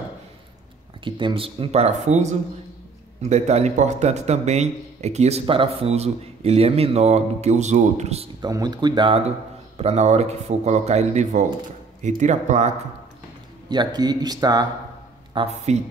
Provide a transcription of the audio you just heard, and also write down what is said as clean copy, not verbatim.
Aqui temos um parafuso. Um detalhe importante também é que esse parafuso ele é menor do que os outros. Então muito cuidado para na hora que for colocar ele de volta. Retira a placa e aqui está a fita.